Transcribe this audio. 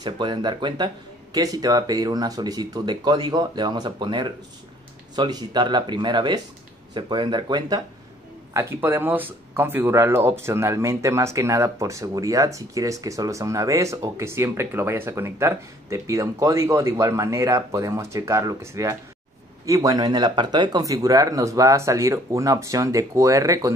Se pueden dar cuenta que si te va a pedir una solicitud de código, le vamos a poner solicitar la primera vez. Se pueden dar cuenta. Aquí podemos configurarlo opcionalmente, más que nada por seguridad, si quieres que solo sea una vez o que siempre que lo vayas a conectar te pida un código. De igual manera podemos checar lo que sería. Y bueno, en el apartado de configurar nos va a salir una opción de QR con